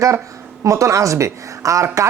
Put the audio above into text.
টাকার মতন আসবে। আর।